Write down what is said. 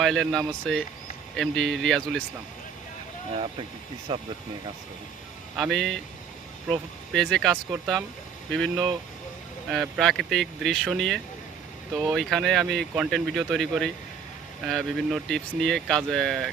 প্রোফাইলের নাম হচ্ছে এমডি রিয়াজুল ইসলাম। আপনি কি কি সাবজেক্ট নিয়ে কাজ করেন? আমি পেজে কাজ করতাম বিভিন্ন প্রাকৃতিক দৃশ্য নিয়ে। তো ওইখানে আমি কন্টেন্ট ভিডিও তৈরি করি, বিভিন্ন টিপস নিয়ে কাজ।